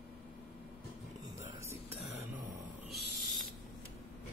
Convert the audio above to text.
Darth Thanos.